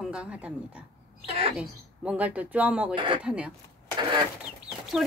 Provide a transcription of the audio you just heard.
건강하답니다. 네, 뭔가를 또 쪼아 먹을 듯 하네요.